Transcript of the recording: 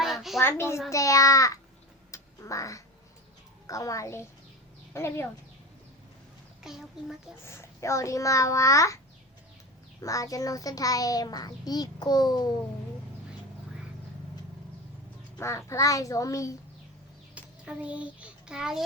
One Piece တရားမာကောင်းပါလေအဲ့လည်းပြော ကဲရောက်ပြီးမကဲ ပြောဒီမှာပါမာကျွန်တော်စထားရဲ့မာလီကိုမာဖလိုက်ဇောမီ အမေဒါလေး။